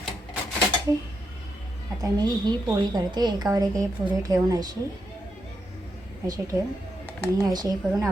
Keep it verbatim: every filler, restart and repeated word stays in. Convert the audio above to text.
Okay, आता मी ही पोळी करते एकावर एक एक पोळी ठेवून, अशी अशी ठेवून आणि अशी करून.